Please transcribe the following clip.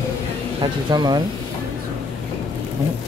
42,000원.